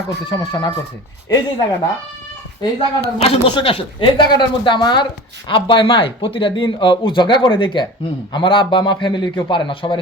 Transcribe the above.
করছে, সমস্যা না করছে। এই যে জায়গাটা, এই জায়গাটার আসেন দর্শক আসেন। এই জায়গাটার মধ্যে আমার আব্বাই মাই প্রতিটা দিন ও ঝগড়া করে দেখে আমার আব্বা মা ফ্যামিলির কেউ পারে না, সবাই।